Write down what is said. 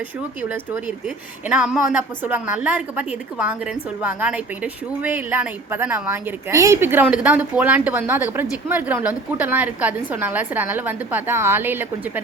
ஷூக்கு இவ்வளோ ஸ்டோரி இருக்குது. ஏன்னா அம்மா வந்து அப்போ சொல்லுவாங்க, நல்லா இருக்கு பார்த்து எதுக்கு வாங்குறேன்னு சொல்லுவாங்க. ஆனால் இப்போ என்கிட்ட ஷூவே இல்லை. ஆனால் இப்போ தான் நான் வாங்கியிருக்கேன். விஐபி கிரவுண்டுக்கு தான் வந்து போகலான்ட்டு வந்தோம். அதுக்கப்புறம் ஜிப்மர் கிரவுண்டில் வந்து கூட்டம்லாம் இருக்காதுன்னு சொன்னாங்களா, சரி அதனால வந்து பார்த்தா ஆலையில் கொஞ்சம் பேர்.